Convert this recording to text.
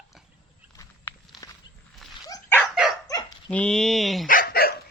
นี่